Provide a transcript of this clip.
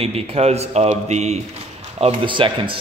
Because of the second